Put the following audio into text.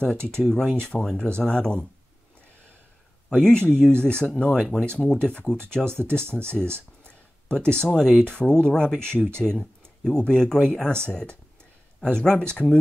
32 rangefinder as an add-on. I usually use this at night when it's more difficult to judge the distances, but decided for all the rabbit shooting it will be a great asset, as rabbits can move.